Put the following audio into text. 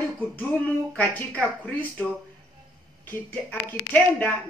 Kudumu katika Kristo akitenda.